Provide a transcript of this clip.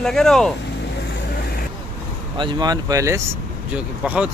लगे रहो। अजमान पैलेस जो कि बहुत।